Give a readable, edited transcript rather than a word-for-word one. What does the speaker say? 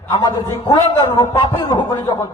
আমাদের যে কুলাঙ্গার রূহ, পাপী রূহগুলি যখন।